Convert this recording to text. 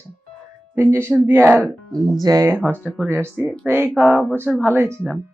Injection দিয়ে আর যাই হজটা করে আসছি। তো এই কয়েক বছর ভালোই ছিলাম।